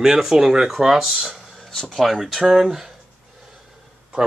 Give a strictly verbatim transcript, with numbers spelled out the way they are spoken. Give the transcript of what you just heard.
Manifolding right across, supply and return.